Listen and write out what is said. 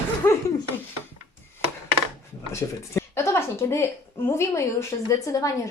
Chyba to się wytnie. No to właśnie, kiedy mówimy już zdecydowanie,